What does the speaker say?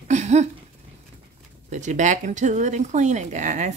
Put you back into it and clean it, guys.